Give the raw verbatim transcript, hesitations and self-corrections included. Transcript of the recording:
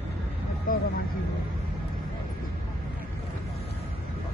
ก็ประมาณสี่โมง